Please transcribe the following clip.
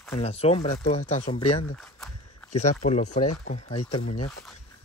En la sombra, todos están sombreando. Quizás por lo fresco. Ahí está el muñeco.